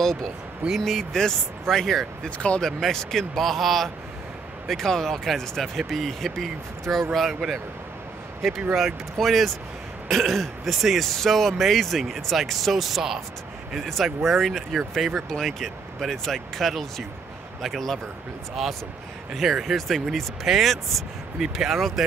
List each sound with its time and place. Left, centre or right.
0.7 s speech: centre
2.2 s speech: left
2.6 s speech: centre
7.3 s speech: centre